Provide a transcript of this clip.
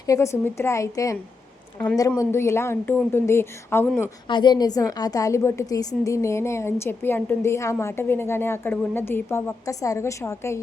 ఇక సుమిత్ర అయితే అందరి ముందు ఇలా అంటూ ఉంటుంది, అవును అదే నిజం, ఆ తాళిబొట్టు తీసింది నేనే అని చెప్పి అంటుంది. ఆ మాట వినగానే అక్కడ ఉన్న దీప ఒక్కసారిగా షాక్ అయ్యి.